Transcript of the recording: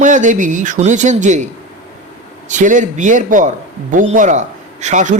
দেবী শুনেছেন যে ছেলের বিয়ের পর বৌমারা শাশুড়ি।